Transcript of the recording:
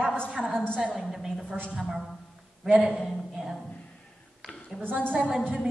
That was kind of unsettling to me the first time I read it, and it was unsettling to me.